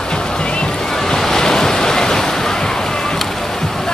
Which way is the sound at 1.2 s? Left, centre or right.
Centre.